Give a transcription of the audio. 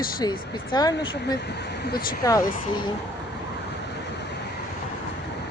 Спеціально, щоб ми дочекалися її.